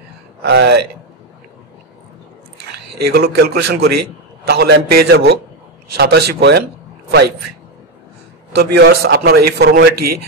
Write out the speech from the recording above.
এগুলো ক্যালকুলেশন করি তাহলে আমি পেয়ে যাব 87.5। তো ভিউয়ার্স, আপনারা এই ফর্মুলাটি